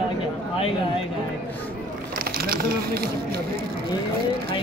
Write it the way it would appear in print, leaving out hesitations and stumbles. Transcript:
आएगा आएगा आएगा।